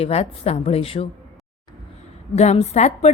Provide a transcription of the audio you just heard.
વાત સાંભળીશું. ગામ સાતપડા.